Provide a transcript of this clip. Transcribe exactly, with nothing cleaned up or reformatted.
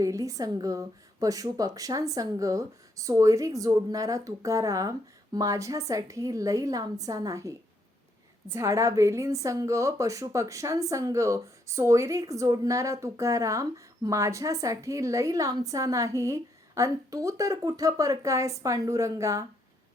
वेलीसंग पशुपक्षांसंग सोयरीक जोडणारा तुकाराम माझ्यासाठी लई लांबचा नाही. झाडा वेलींसंग पशुपक्षांसंग सोयरीक जोडणारा तुकाराम माझ्यासाठी लई लांबचा नाही. अन तू तर कुठं परकायस पांडुरंगा.